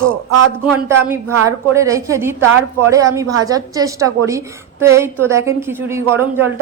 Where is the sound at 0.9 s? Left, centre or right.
Centre.